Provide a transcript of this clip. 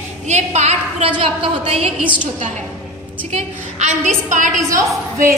ये पार्ट पूरा जो आपका होता है ये ईस्ट होता है, ठीक है। And this part is of west.